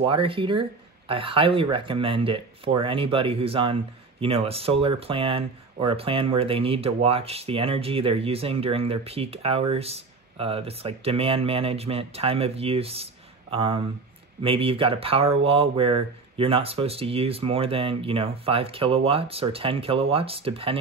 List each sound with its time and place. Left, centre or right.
0.0 s speech: centre